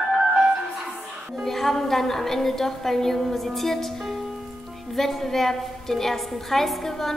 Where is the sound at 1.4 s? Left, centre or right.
Centre.